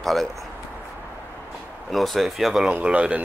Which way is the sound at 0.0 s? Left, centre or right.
Centre.